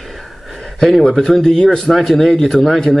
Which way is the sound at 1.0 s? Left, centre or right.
Centre.